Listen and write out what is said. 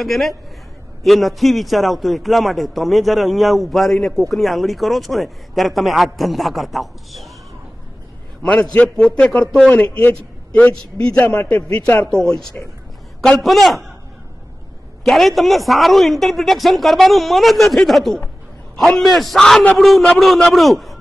શકે ને એ નથી વિચાર આવતો. એટલા માટે તમે જ્યારે અહીંયા ઊભા રહીને કોકની આંગળી કરો છો ને, ત્યારે તમે આ ધંધા કરતા હો છો. માણસ જે પોતે કરતો હોય ને એ જ બીજા માટે વિચારતો હોય છે. કલ્પના, ક્યારેય તમને સારું ઇન્ટરપ્રિટેશન કરવાનું મન જ નથી થતું. હંમેશા નબળું, નબળું, નબળું.